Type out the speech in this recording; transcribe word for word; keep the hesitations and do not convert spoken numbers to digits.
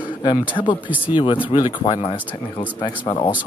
Um, tablet P C with really quite nice technical specs, but also